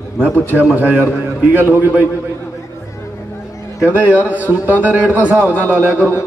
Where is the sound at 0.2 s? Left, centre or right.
Right.